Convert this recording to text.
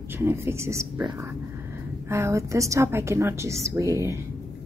Trying to fix this bra. With this top, I cannot just wear.